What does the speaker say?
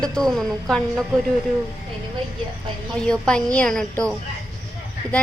തോന്നുന്നു കണ്ണൊക്കെ ഒരു അയ്യോ പനിയാണ് കേട്ടോ.